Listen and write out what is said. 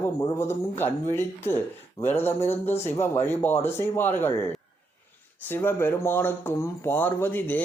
முழுவதும் கண்விழித்து விரதமிருந்து சிவ வழிபாடு செய்வார்கள். சிவபெருமானுக்கும் பார்வதி.